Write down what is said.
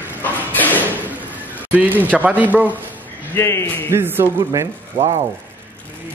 So you eating chapati, bro? Yay! This is so good, man. Wow.